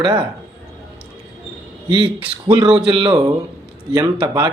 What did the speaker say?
కూడా ఈ స్కూల్ రోజుల్లో ఎంత బాగా.